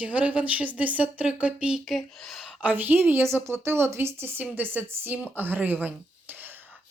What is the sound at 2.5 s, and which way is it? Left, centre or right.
Speech, right.